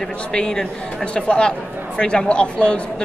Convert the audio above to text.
Different speed and stuff like that. For example, offloads.